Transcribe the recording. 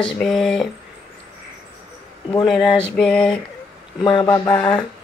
আসবে, বোনেরা আসবে, মা বাবা।